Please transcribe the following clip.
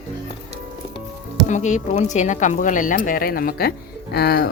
നമുക്ക് ഈ പ്രൂൺ ചെയ്യുന്ന കമ്പുകളെല്ലാം വേറെ നമുക്ക്